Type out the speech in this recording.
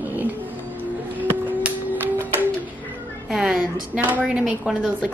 And now we're gonna make one of those like